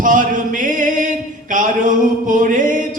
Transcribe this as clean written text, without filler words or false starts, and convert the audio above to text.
ধর্মের কারো উপরে।